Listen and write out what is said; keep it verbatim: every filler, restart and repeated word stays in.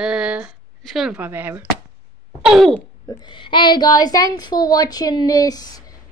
Uh, let's go in private area. Oh! Hey guys, thanks for watching this.